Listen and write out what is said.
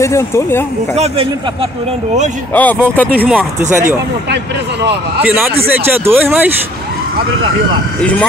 Redentor mesmo, cara. O que o Avelino tá faturando hoje. Ó, volta dos mortos ali, ó. Pra montar empresa nova. Finados é dia 2, mas abre da Rio lá. Os mortos.